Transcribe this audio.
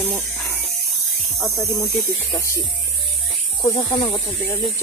も当たりも出てきたし、小魚が食べられちゃ